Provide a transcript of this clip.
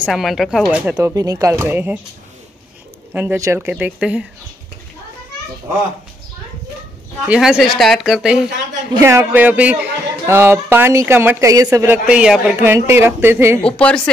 सामान रखा हुआ था तो अभी निकाल रहे हैं, अंदर चल के देखते हैं। यहाँ से स्टार्ट करते हैं। यहाँ पे अभी पानी का मटका ये सब रखते हैं, यहाँ पर घंटे रखते थे। ऊपर से।